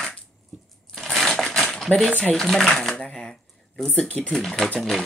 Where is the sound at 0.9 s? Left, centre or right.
Centre.